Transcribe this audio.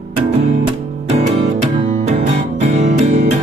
(no speech)